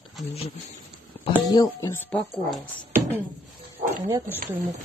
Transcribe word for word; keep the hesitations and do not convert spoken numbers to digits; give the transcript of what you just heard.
Он уже поел и успокоился. Понятно, что ему